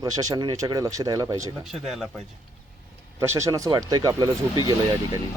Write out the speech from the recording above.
प्रशासनाने याच्याकडे लक्ष द्यायला पाहिजे का? लक्ष द्यायला पाहिजे. प्रशासन असं वाटतंय का आपल्याला झोपी गेलं या ठिकाणी?